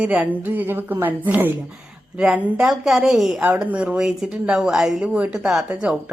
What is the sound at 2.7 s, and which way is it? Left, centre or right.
Speech, centre.